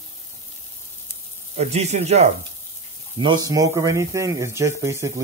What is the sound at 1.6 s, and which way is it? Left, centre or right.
Speech, right.